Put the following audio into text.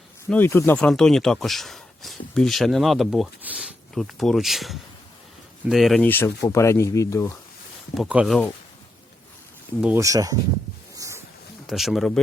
Ну і тут на фронтоні також більше не треба, бо тут поруч, де я раніше в попередніх відео показував, було ще те, що ми робили.